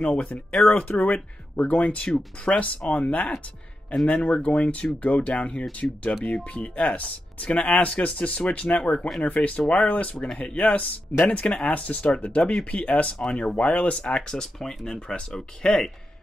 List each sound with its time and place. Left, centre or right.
0.0 s speech: left
11.6 s speech: left
12.0 s speech: left
13.2 s speech: left
13.9 s speech: left
14.9 s speech: left